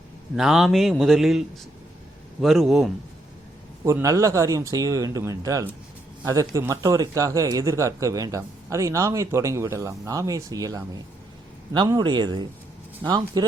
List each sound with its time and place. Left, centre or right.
0.3 s speech: centre
3.8 s speech: centre